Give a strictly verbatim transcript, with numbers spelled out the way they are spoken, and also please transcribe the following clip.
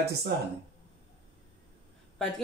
Phathisane. But.